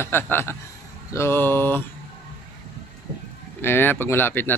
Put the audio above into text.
So, pag malapit na.